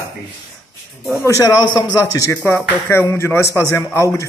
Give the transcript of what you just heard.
No geral, somos artistas, qualquer um de nós fazemos algo diferente.